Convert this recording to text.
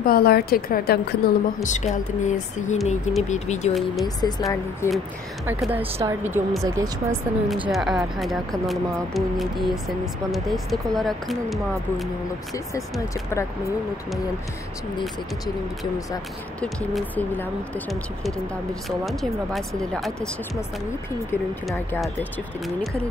Merhabalar, tekrardan kanalıma hoş geldiniz. Yine yeni bir video ile sizlerleyim. Arkadaşlar, videomuza geçmezden önce eğer hala kanalıma abone değilseniz bana destek olarak kanalıma abone olup zil sesini açık bırakmayı unutmayın. Şimdi ise geçelim videomuza. Türkiye'nin sevilen muhteşem çiftlerinden birisi olan Cemre Baysal ile Aytaç Şaşmaz'dan yepyeni görüntüler geldi. Çiftin yeni kare